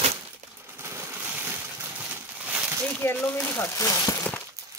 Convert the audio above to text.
एक येलो में दिखाती हूँ आपको।